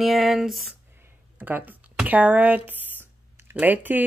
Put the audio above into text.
Onions, I got carrots, lettuce.